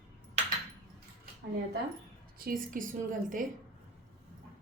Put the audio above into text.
आणि आता चीज किसून घालते.